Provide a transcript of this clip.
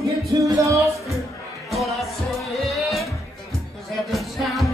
Get too lost. All I say is that the town.